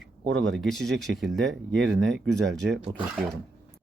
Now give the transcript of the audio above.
Oraları geçecek şekilde yerine güzelce oturtuyorum.